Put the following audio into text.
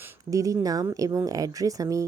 দিদির নাম এবং অ্যাড্রেস আমি।